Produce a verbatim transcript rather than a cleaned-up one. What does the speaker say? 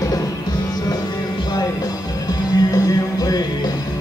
It's a game fight, you can play.